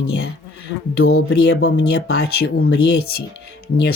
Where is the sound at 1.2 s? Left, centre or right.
Left.